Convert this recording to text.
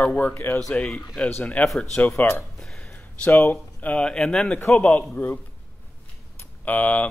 Our work as an effort so far. So, and then the cobalt group.